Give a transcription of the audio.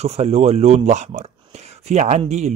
اللي هو اللون الأحمر. في عندي.